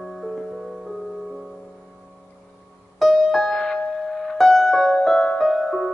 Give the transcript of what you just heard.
(no speech)